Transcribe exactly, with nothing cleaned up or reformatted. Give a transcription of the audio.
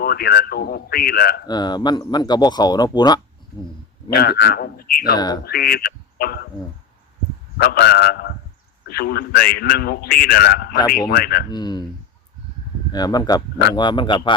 นี่ละตัวหกสี่ละ เออมันมันก็บ่เข้าเนาะปูเนาะอืมแม่น ห้าหกสี่เก้าหกสี่ครับ เออ ครับอ่าศูนย์ไอ้หนึ่งหกสี่นั่นล่ะมัน ครับผม นี่ไว้นะ อืมเออมันกับมันว่ามันกับพลาด